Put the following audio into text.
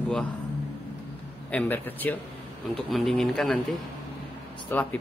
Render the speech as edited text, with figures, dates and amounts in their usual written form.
Buah ember kecil untuk mendinginkan nanti setelah.